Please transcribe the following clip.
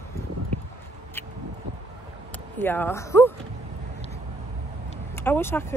Yeah. Whew. I wish I could.